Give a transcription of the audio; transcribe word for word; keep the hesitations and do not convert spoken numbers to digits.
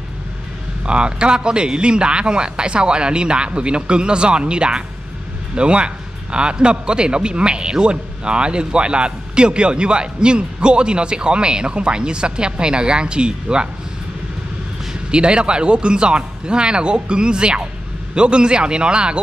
À, các bác có để ý lim đá không ạ? Tại sao gọi là lim đá? Bởi vì nó cứng, nó giòn như đá, đúng không ạ? À, đập có thể nó bị mẻ luôn. Đó, gọi là kiểu kiểu như vậy. Nhưng gỗ thì nó sẽ khó mẻ, nó không phải như sắt thép hay là gang chì, đúng không ạ? Thì đấy là gọi là gỗ cứng giòn. Thứ hai là gỗ cứng dẻo. Gỗ cứng dẻo thì nó là gỗ